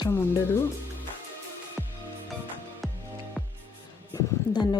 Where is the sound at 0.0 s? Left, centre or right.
Centre.